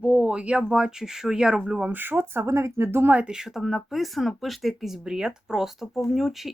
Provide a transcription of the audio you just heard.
Бо я бачу, що я роблю вам шоц, а ви навіть не думаєте, що там написано, пишете якийсь бред, просто повнючий.